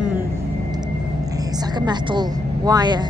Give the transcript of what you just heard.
It's like a metal wire.